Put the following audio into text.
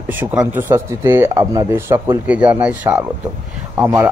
সুকান্ত শাস্ত্রীতে আপনাদের সকলকে জানাই স্বাগত। আমার